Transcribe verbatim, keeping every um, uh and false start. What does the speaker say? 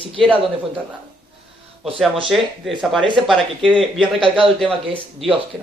Siquiera dónde fue enterrado. O sea, Moshe desaparece para que quede bien recalcado el tema que es Dios que